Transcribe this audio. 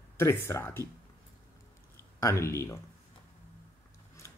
Tre strati, anellino.